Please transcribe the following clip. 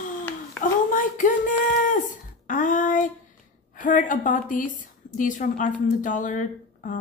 Oh my goodness! I heard about these. These are from the dollar.